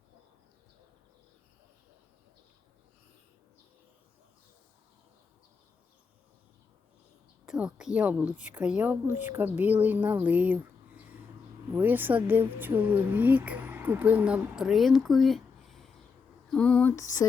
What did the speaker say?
Так, яблучка, яблучка, білий налив. Висадив чоловік, купив на ринкові. От, це.